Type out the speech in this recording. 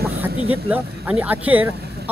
हाती घेतलं आणि अखेर.